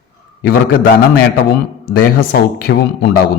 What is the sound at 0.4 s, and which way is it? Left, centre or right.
Speech, left.